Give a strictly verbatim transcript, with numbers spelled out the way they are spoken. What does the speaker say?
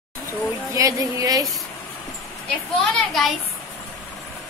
तो ये देखिए गाइस, ये फोन है गाइस।